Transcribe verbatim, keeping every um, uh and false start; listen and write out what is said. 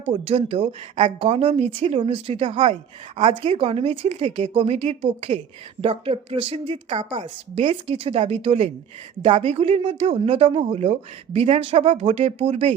পর্যন্ত এক গণমিছিল অনুষ্ঠিত হয়। আজকের গণমিছিল থেকে কমিটির পক্ষে ডক্টর প্রসেনজিৎ কাপাস বেশ কিছু দাবি তোলেন। দাবিগুলির মধ্যে অন্যতম হল, বিধানসভা ভোটের পূর্বেই।